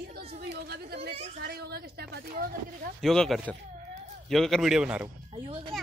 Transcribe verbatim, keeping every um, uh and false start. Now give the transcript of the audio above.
तो सुबह योगा भी कर लेते हैं, सारे योगा के स्टेप आते हैं। योगा करके दिखा। योगा कर, चल योगा कर, वीडियो बना रहा हूँ। योगा करके।